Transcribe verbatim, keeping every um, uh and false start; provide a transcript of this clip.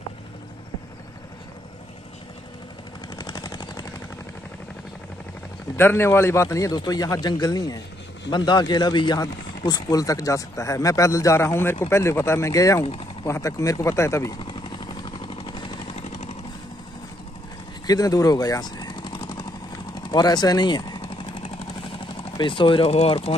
डरने वाली बात नहीं है दोस्तों, यहाँ जंगल नहीं है, बंदा अकेला भी यहाँ उस पुल तक जा सकता है। मैं पैदल जा रहा हूँ, मेरे को पहले पता है, मैं गया हूँ वहाँ तक, मेरे को पता है तभी कितने दूर होगा यहाँ से। और ऐसा नहीं है फिर सोए रहो और फोन।